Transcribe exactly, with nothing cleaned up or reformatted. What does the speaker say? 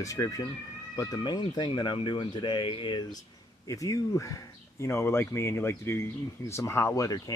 Description. But the main thing that I'm doing today is, if you, you know, like me and you like to do some hot weather camping,